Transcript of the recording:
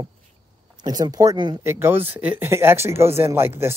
It's important, it actually goes in like this.